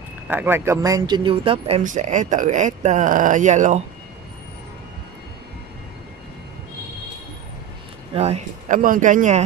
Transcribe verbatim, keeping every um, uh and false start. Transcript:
Hoặc là comment trên YouTube, em sẽ tự add uh, Zalo. Rồi, cảm ơn cả nhà.